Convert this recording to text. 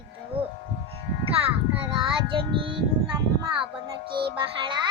ಕಾಕರಾಜ ನೀನು ನಮ್ಮ ವನಕ್ಕೆ ಬಹಳ.